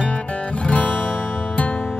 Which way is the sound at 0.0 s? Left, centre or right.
Left.